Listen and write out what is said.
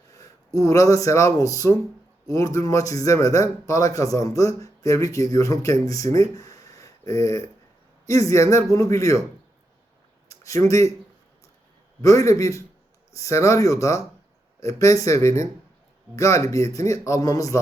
Uğur'a da selam olsun. Uğur dün maç izlemeden para kazandı. Tebrik ediyorum kendisini. İzleyenler bunu biliyor. Şimdi böyle bir senaryoda PSV'nin galibiyetini almamız lazım.